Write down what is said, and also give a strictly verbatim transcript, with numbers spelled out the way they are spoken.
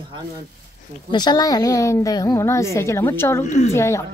Để sao lại lên để không muốn nói sẽ chỉ là mất cho lúc xe vậy.